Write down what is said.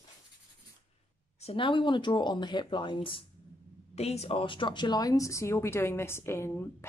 So now we want to draw on the hip lines. These are structure lines, so you'll be doing this in